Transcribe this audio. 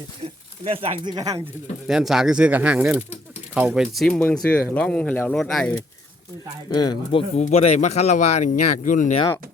และสั่งซื้อห้าง แล่นสากซื้อกับห้างเนี่ยเข้าไปซิมเบิ่งซื้อลองมึงให้แล้วรถไอ้ เออบ่ได้มาคารวะนี่ยากยุ่นแล้ว